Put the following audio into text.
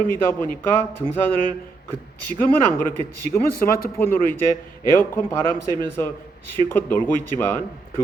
여름이다 보니까 등산을 지금은 안 그렇게, 지금은 스마트폰으로 이제 에어컨 바람 쐬면서 실컷 놀고 있지만.